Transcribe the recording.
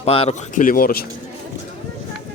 Парк ліворуч.